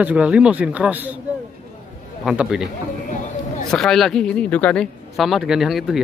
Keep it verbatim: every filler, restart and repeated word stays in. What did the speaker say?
Juga limousine cross. Mantap ini. Sekali lagi ini indukannya sama dengan yang itu ya.